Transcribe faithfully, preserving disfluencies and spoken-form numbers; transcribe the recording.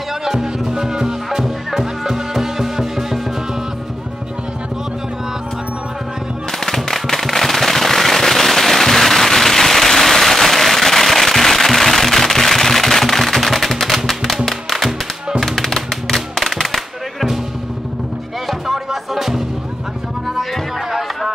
自転車通りますので、立ち止まらないようにお願いします。